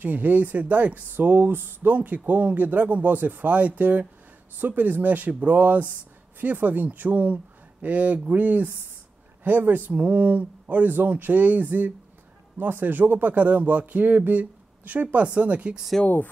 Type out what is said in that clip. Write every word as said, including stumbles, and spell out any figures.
Team Racer, Dark Souls, Donkey Kong, Dragon Ball Z Fighter, Super Smash Bros, FIFA vinte e um, é, Gris, Harvest Moon, Horizon Chase. Nossa, é jogo pra caramba, ó, Kirby. Deixa eu ir passando aqui que se eu